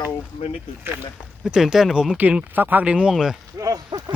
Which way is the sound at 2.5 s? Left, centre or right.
Right.